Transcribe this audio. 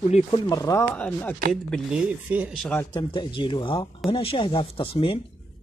ولكل مرة نأكد باللي فيه أشغال تم تأجيلها. هنا شاهدها في التصميم.